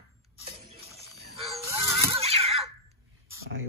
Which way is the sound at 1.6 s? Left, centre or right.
Centre.